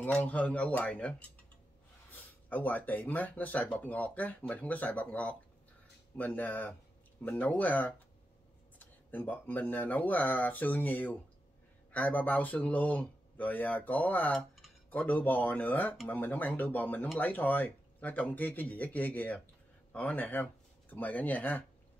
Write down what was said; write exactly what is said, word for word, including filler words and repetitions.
Ngon hơn ở ngoài nữa. Ở ngoài tiệm á, nó xài bột ngọt á, mình không có xài bột ngọt. Mình mình nấu mình bỏ mình nấu xương nhiều, hai ba bao xương luôn, rồi có có đuôi bò nữa, mà mình không ăn đuôi bò mình không lấy thôi. Nó trong cái cái dĩa kia kìa. Đó nè không, mời cả nhà ha.